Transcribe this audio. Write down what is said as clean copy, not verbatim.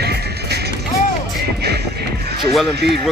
Joel Embiid,